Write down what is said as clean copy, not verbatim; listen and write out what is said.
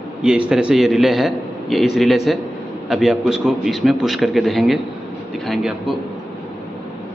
ये इस तरह से ये रिले है, ये इस रिले से अभी आपको इसको इसमें पुश करके दिखाएंगे आपको।